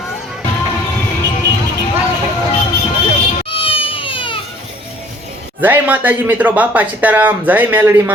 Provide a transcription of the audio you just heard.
જય માતાજી મિત્રો, બાપા સીતારામ, જય મેલડીમાં.